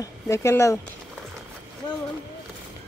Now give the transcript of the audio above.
¿De aquel lado?